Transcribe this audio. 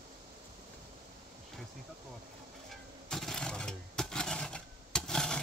Acho que esse aí tá top. Valeu.